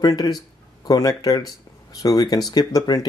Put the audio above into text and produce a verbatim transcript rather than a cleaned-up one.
Printer is connected, so we can skip the printing.